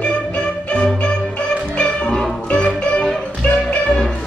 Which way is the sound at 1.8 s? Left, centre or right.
Centre.